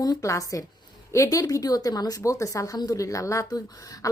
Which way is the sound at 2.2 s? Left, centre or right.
Left.